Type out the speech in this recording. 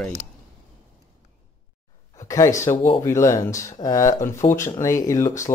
Okay, so what have we learned? Unfortunately, it looks